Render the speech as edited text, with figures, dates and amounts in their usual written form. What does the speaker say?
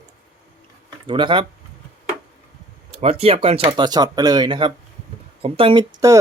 ดูนะครับ วัดเทียบกันช็อตต่อช็อตไปเลยนะครับ ผมตั้งมิเตอร์